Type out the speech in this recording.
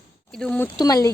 ಇದು ಮುತ್ತು ಮಲ್ಲಿಗೆ.